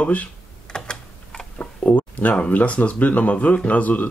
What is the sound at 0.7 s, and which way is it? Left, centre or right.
Typing, centre.